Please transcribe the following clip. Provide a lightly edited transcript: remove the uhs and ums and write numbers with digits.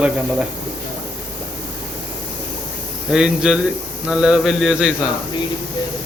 ഉണ്ടല്ലേ? ഏഞ്ചൽ നല്ല വലിയ സൈസാണ്.